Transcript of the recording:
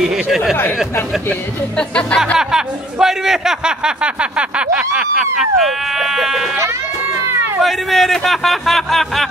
She look like not a kid. Wait a minute. Wait a minute.